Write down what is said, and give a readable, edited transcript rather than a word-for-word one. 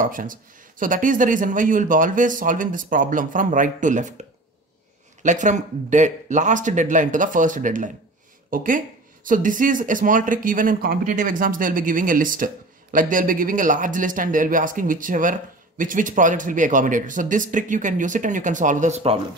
Options. So that is the reason why you will be always solving this problem from right to left, like from last deadline to the first deadline. Okay, so this is a small trick. Even in competitive exams, they will be giving a list, like they will be giving a large list and they will be asking which projects will be accommodated. So this trick you can use it and you can solve those problems.